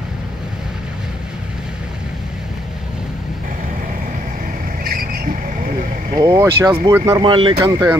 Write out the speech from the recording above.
О, сейчас будет нормальный контент.